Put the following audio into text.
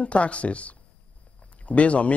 Taxes based on.